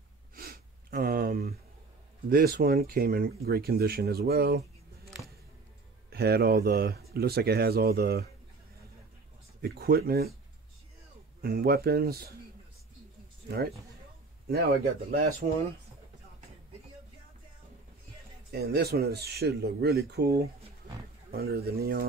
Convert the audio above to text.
This one came in great condition as well. Had all the, looks like it has all the equipment and weapons. All right, now I got the last one, and this one should look really cool under the neon.